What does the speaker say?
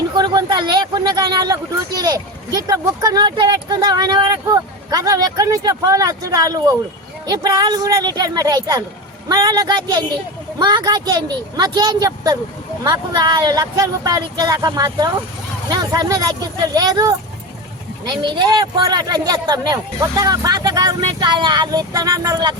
ఇనుకుడు గుంత లేకున్నా కానీ వాళ్ళకు డ్యూటీలే. గిట్ల బుక్క నోట్లో పెట్టుకుందాం అనే వరకు కదా ఎక్కడి నుంచో ఫోన్ వచ్చుడు, వాళ్ళు పోవుడు. ఇప్పుడు వాళ్ళు కూడా రిటైర్మెంట్ అవుతారు. మరి వాళ్ళ గతి ఏంది, మా గతి ఏంది, మాకేం చెప్తారు? మాకు 1,00,000 రూపాయలు ఇచ్చేదాకా మాత్రం మేము సమ్మె తగ్గించలేదు. మేము ఇదే పోరాటం చేస్తాం. మేము కొత్తగా పాత గవర్నమెంట్ వాళ్ళు ఇస్తానన్నారు.